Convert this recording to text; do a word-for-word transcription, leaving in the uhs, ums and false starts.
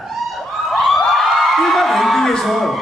일 막 엔딩에서.